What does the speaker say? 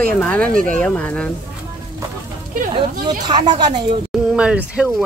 10,000원이래요, 10,000원. 이거 다 나가네요. 정말 새우.